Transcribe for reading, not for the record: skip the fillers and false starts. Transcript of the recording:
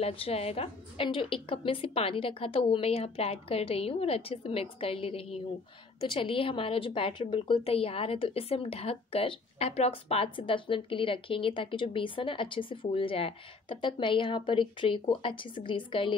लग जाएगा। एंड जो एक कप में से पानी रखा था वो मैं यहाँ पर ऐड कर रही हूँ और अच्छे से मिक्स कर ले रही हूँ। तो चलिए हमारा जो बैटर बिल्कुल तैयार है। तो इसे हम ढक कर अप्रॉक्स 5 से 10 मिनट के लिए रखेंगे ताकि जो बेसन है अच्छे से फूल जाए। तब तक मैं यहाँ पर एक ट्रे को अच्छे से ग्रीस कर ले।